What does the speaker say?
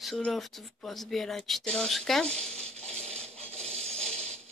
Surowców pozbierać troszkę.